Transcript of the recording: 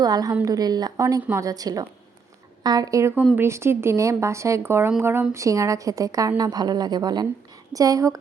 আলহামদুলিল্লাহ অনেক মজা ছিল। আর এরকম বৃষ্টির দিনে বাসায় গরম গরম সিঙ্গারা খেতে কার না ভালো লাগে বলেন? যাই হোক।